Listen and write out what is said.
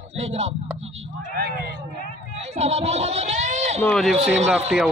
لے جناب۔ لو جی، وسیم لیفٹی آؤٹ۔